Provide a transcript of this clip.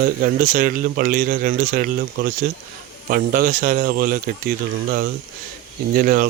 രണ്ട് സൈഡിലും, പള്ളിയുടെ രണ്ട് സൈഡിലും കുറച്ച് പണ്ടകശാല പോലെ കെട്ടിയിട്ടുണ്ട്. അത് ഇങ്ങനെ.